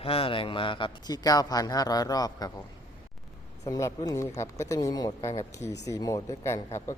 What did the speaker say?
5 แรงม้าครับที่ 9,500 รอบครับผม สำหรับรุ่นนี้ครับก็จะมีโหมดการขับขี่ 4 โหมดด้วยกันครับก็